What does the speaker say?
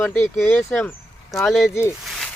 KSM college.